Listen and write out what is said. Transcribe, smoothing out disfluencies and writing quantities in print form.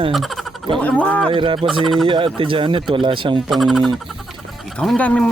Mahirapan si Ate Janet, wala siyang pang. Ikaw, ang dami mo.